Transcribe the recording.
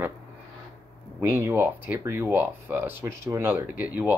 Wean you off, taper you off, switch to another to get you off.